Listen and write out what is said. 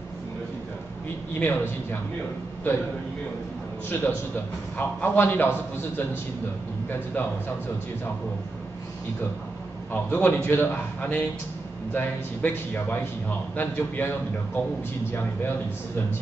什么的信箱？ Email 的信箱。 Email。对。 Email 的信箱。是的，是的。好，啊，万一老师不是真心的，你应该知道我上次有介绍过一个。好，如果你觉得啊，按呢，毋知是欲去啊，无爱去吼，那你就不要用你的公务信箱，也不要用你私人信。